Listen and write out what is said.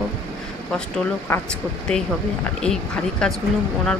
কষ্ট হলেও কাজ করতেই হবে। আর এই ভারী কাজগুলো ওনার।